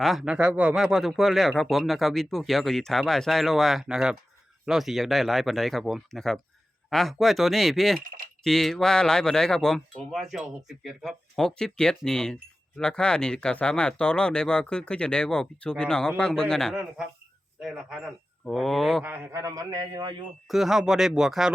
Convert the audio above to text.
อ่ะนะครับเว่ามาพอสมควรแล้วครับผมนะครับวิทย์ผู้เขียวก็สิถามอ้ายไส้แล้วว่านะครับ เราสิอยากได้หลายปานใดครับผมนะครับอ่ะกล้วยตัวนี้พี่สิว่าหลายปานใดครับผม ผมว่าเช่า67ครับ 67นี่ ราคานี่ก็สามารถต่อรองได้บ่คือจังได๋เว้าสู่พี่น้องเฮาฟังเบิ่งกันน่ะ ได้นั้นครับ ได้ราคานั้น โอ้ ค่าให้ค่าน้ำมันแน่อยู่น้อยอยู่ คือเฮาบ่ได้บวกค่า